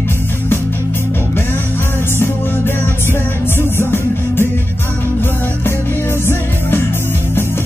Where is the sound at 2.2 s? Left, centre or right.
Left.